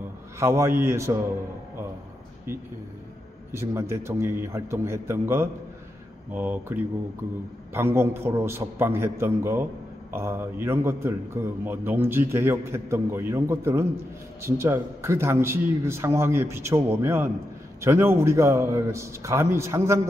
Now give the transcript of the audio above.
하와이에서 이승만 대통령이 활동했던 것, 그리고 그 반공포로 석방했던 것, 이런 것들, 그 뭐 농지 개혁했던 거, 이런 것들은 진짜 그 당시 그 상황에 비춰보면 전혀 우리가 감히 상상도.